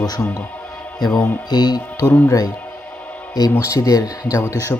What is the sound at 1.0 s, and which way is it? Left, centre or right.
Speech, left.